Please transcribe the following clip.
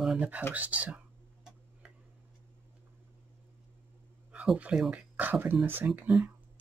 On the post, so hopefully I won't get covered in this ink now.